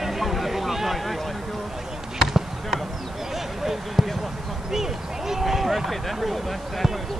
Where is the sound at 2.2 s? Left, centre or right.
Centre.